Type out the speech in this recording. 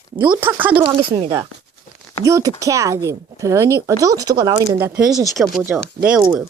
요타 카드로 하겠습니다. 요타 카드. 변이, 어쩌고 저쩌고 나와 있는데 변신시켜보죠. 네오.